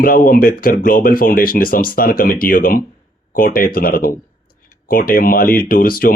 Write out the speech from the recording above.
Bhimrao Ambedkar global ഫൗണ്ടേഷന്റെ സംസ്ഥാന committee യോഗം കോട്ടയത്ത് നടന്നു. കോട്ടയം മാലിയിൽ ടൂറിസ്റ്റ്.